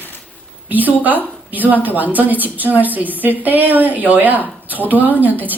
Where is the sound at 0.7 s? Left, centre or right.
Right.